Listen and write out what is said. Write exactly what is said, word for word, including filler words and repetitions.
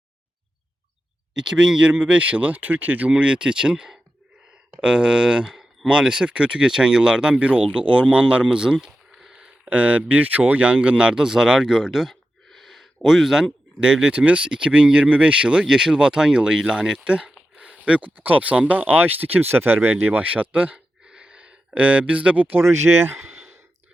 iki bin yirmi beş yılı Türkiye Cumhuriyeti için, e, maalesef kötü geçen yıllardan biri oldu. Ormanlarımızın, e, birçoğu yangınlarda zarar gördü. O yüzden devletimiz iki bin yirmi beş yılı Yeşil Vatan Yılı ilan etti ve bu kapsamda ağaç dikim seferberliği başlattı. E, biz de bu projeye